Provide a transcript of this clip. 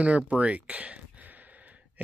Brake.